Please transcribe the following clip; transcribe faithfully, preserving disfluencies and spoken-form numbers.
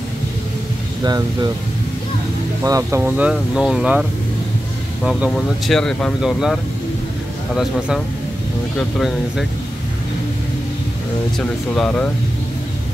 Judayam zo'r. Mana bu tomonda nonlar, mana bu tomonda cherry pomidorlar, adashmasam, ko'rib turganingizdek, ichimlik suvlari.